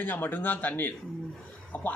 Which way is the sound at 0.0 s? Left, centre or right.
Left.